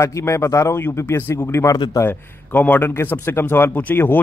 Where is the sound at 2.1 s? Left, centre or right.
Left.